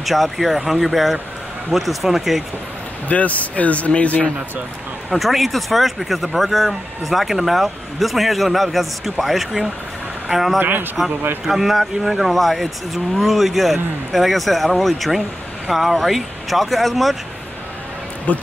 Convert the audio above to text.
Job here at Hungry Bear with this funnel cake. This is amazing. I'm trying to eat this first because the burger is not going to melt. This one here is going to melt because it's a scoop of ice cream. And I'm not even going to lie, it's really good. And like I said, I don't really drink or eat chocolate as much, but